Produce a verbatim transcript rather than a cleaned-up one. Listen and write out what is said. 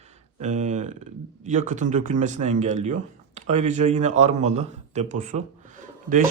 E, yakıtın dökülmesini engelliyor. Ayrıca yine armalı deposu.